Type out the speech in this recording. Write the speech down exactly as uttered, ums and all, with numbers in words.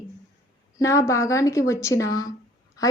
నా భాగానికి వచ్చిన.